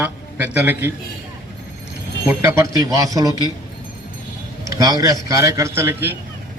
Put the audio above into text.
పెద్దలకి, పుట్టపర్తి వాసులకి, కాంగ్రెస్ కార్యకర్తలకి,